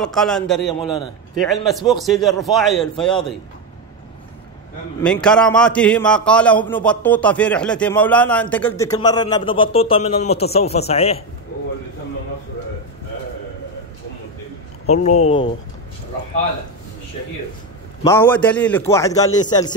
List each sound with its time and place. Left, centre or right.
0.0 s a man's voice: centre
5.0 s a man's voice: centre
14.9 s speech: left
18.0 s a man's voice: centre